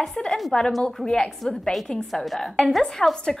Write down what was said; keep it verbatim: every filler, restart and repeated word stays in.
Acid in buttermilk reacts with baking soda, and this helps to